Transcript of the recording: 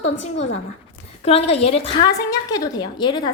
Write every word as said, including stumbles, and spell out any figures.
던 친구잖아. 그러니까 얘를 다 생략해도 돼요. 얘를 다.